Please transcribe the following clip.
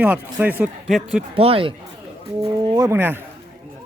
หอดใส่สุดเพชรสุดพลอย โอ้ยพวกเนี่ย